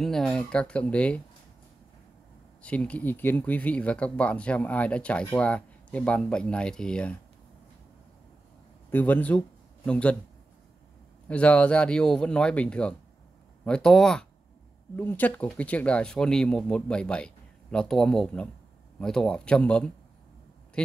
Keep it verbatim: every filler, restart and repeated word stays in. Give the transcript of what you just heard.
Các thượng đế, xin cái ý kiến quý vị và các bạn xem ai đã trải qua cái ban bệnh này thì tư vấn giúp nông dân. Giờ radio vẫn nói bình thường, nói to, đúng chất của cái chiếc đài Sony một một bảy bảy là to mồm lắm, nói to trầm ấm.